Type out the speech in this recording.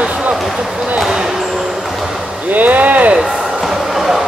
슈가 엄청 크네. Yes.